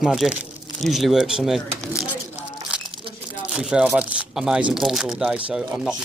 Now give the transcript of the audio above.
Magic usually works for me. To be fair, I've had amazing pulls all day, so I'm not.